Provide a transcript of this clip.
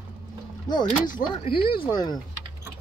No, he's learning. He is learning.